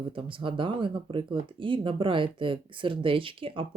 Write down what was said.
Ви там згадали, наприклад, і набираєте сердечки, а